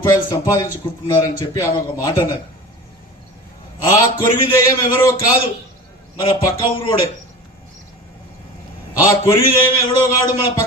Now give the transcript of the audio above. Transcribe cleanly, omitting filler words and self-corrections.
రూపాయలు సంపాదించుకుంటున్నారని చెప్పి ఆమె ఒక మాట అన్నది. ఆ కొరివిదెయ్యం ఎవరో కాదు, మన పక్క ఊరోడే. ఆ కొరివిదెయ్యం ఎవడో కాడు, మన పక్క.